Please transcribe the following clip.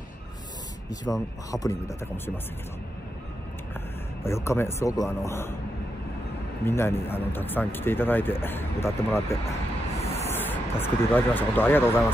一番ハプニングだったかもしれませんけど、4日目、すごくみんなにたくさん来ていただいて、歌ってもらって、助けていただきました。本当ありがとうございます。